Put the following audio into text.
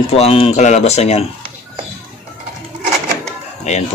Po ang kalalabasan niyan. Ayan po.